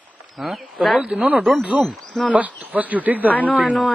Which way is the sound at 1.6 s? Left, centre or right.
Right.